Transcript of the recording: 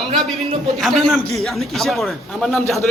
আমরা বিভিন্ন প্রতিষ্ঠান। আপনার নাম কি? আপনি কিসে পড়েন? আমার নাম জাহাদুল।